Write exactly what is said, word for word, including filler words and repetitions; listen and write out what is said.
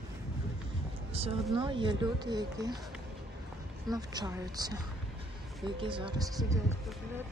Все одно є люди, які навчаються, які зараз сидять.